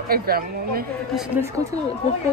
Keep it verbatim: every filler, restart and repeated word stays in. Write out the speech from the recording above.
A grandma moment. Let's, let's go to let's go.